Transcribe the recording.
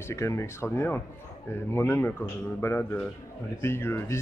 C'est quand même extraordinaire. Et moi-même, quand je me balade dans les pays que je visite,